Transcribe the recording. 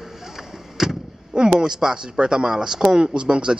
Um bom espaço de porta-malas com os bancos.